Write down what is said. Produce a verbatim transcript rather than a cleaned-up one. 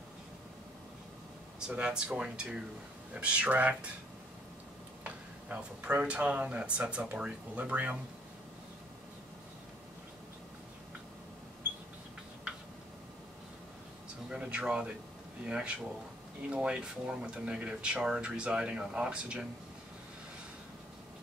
So that's going to abstract alpha proton. That sets up our equilibrium. So I'm going to draw the, the actual enolate form with the negative charge residing on oxygen.